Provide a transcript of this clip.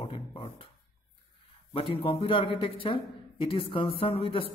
Important part. But in computer architecture, it is concerned with the